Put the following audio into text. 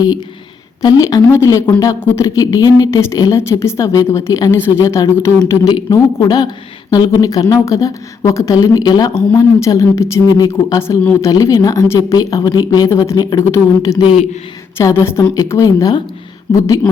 తల్లి అనుమతి లేకుండా కూతురికి DNA test ఎలా చేపిస్తావు వేదవతి అని సుజాత అడుగుతూ ఉంటుంది. నువ్వు కూడా నలుగురిని కన్నావు కదా, ఒక తల్లిని ఎలా అవమానించాలనిపించింది నీకు? అసలు నువ్వు తల్లివేనా అని చెప్పి అవని వేదవతిని అడుగుతూ ఉంటుంది. చాదస్తం ఎక్కువైందా? బుద్ధి?